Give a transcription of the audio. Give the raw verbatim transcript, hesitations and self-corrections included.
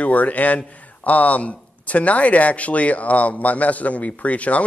Steward. And um, tonight, actually, uh, my message I'm gonna be preaching, I'm